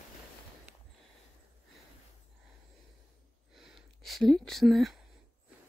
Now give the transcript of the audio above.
Śliczny.